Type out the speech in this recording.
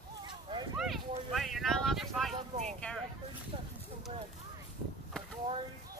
All right, Brave Warriors. Wait, you're not allowed to fight. Being carried. You have 30 seconds to live. For glory.